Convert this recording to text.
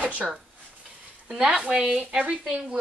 Pitcher. And that way everything will